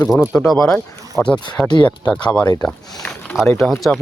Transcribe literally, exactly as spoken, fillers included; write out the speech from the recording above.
ঘনত্বটা বাড়ায়, অর্থাৎ ফ্যাটি একটা খাবার এটা। আর এটা হচ্ছে।